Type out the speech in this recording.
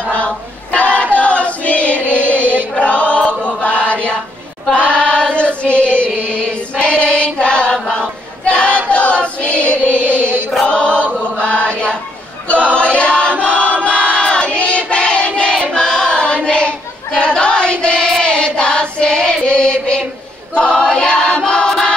Като свири проговаря, па засвири с меден кавал, като свири проговаря. Коя мома ли бе не мане, ка дойде да се любим, коя мома.